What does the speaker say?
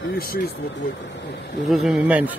І 6 вот двойка. Зрозумів, менше.